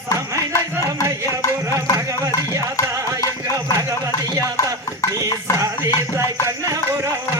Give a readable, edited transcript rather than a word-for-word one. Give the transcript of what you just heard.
சமைதை சமயபுர பகவதியாதா எங்க பகவதியாதா நீ சாதித்தாய் கண்ணபுரம்.